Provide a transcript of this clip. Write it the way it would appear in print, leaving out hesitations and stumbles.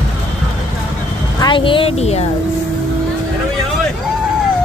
I hate deers.